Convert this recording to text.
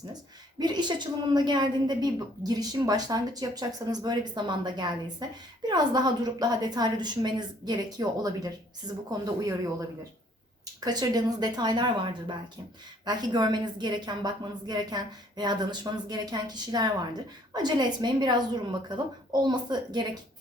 Bir iş açılımında geldiğinde bir girişim, başlangıç yapacaksanız böyle bir zamanda geldiyse biraz daha durup daha detaylı düşünmeniz gerekiyor olabilir. Sizi bu konuda uyarıyor olabilir. Kaçırdığınız detaylar vardır belki. Belki görmeniz gereken, bakmanız gereken veya danışmanız gereken kişiler vardır. Acele etmeyin, biraz durun bakalım. Olması gerek.